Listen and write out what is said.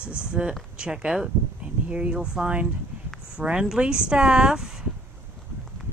This is the checkout, and here you'll find friendly staff.